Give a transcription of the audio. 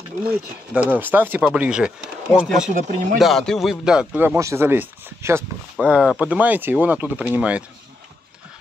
Думаете? Да, вставьте поближе. Он пусть оттуда принимать? Да, вы, да, туда можете залезть. Сейчас поднимаете, и он оттуда принимает.